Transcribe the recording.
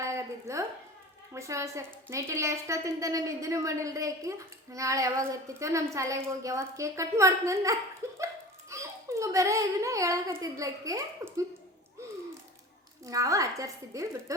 ಹೇಳಕತ್ತಿದ್ಲು. ಹೊಸ ಹೊಸ ನೈಟಲ್ಲಿ ಎಷ್ಟೊತ್ತಿಂದ ನಿದ್ದೆನೂ ಮಾಡಿಲ್ರಿ ಆಕಿ. ನಾಳೆ ಯಾವಾಗ ಇರ್ತಿತ್ತು, ನಮ್ಮ ಶಾಲೆಗೆ ಹೋಗಿ ಯಾವಾಗ ಕೇಕ್ ಕಟ್ ಮಾಡ್ತೀನಿ, ಬರೇ ಇದನ್ನ ಹೇಳಕತ್ತಿದ್ಲಕ್ಕಿ. ನಾವು ಆಚರಿಸ್ತಿದ್ವಿ ಬಿಟ್ಟು.